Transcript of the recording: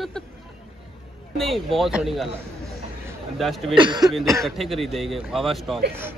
نہیں، بہت سوہنی گل آ۔ ڈسٹ بن ڈسٹ بن دے اکٹھے کری دے گے واوا سٹاک۔